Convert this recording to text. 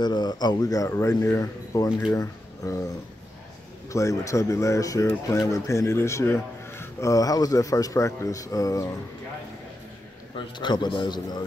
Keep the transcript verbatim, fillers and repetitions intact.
Uh, oh, we got Raynere Thornton here. Uh, played with Tubby last year, playing with Penny this year. Uh, how was that first practice uh, First a couple of days ago?